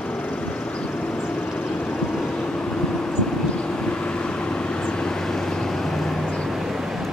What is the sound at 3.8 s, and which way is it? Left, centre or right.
Vehicle, left.